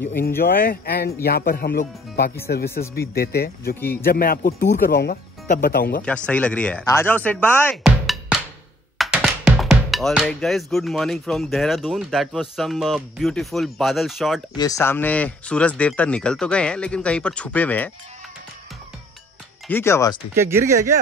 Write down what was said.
You enjoy. And यहाँ पर हम लोग बाकी सर्विसेज भी देते हैं, जो कि जब मैं आपको टूर करवाऊंगा तब बताऊंगा। क्या सही लग रही है। आ जाओ सेठ भाई। Alright guys, good morning from Dehradun. That was some beautiful बादल शॉट। ये सामने सूरज देवता निकल तो गए हैं, लेकिन कहीं पर छुपे हुए हैं। ये क्या आवाज थी? क्या गिर गया क्या?